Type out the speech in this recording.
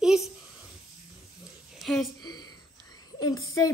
Is has and say.